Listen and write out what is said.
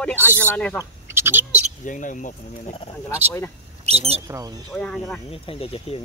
នេះអញ្ជឡានេះសោះ យើងនៅមុខមាន អញ្ជឡាស្អុយណា គេអ្នកក្រោយ ស្អុយអញ្ជឡា នេះឃើញតែជាហៀង។